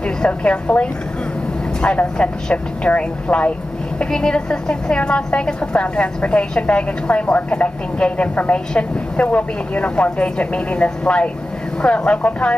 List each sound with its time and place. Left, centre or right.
0.2 s a woman's voice: centre